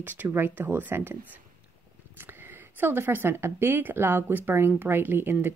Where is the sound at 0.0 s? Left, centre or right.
Right.